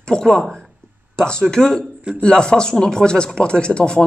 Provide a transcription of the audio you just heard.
Pourquoi? Parce que la façon dont le prophète va se comporter avec cet enfant.